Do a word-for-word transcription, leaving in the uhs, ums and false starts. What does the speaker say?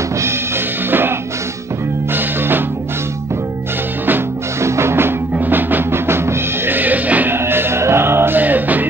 If you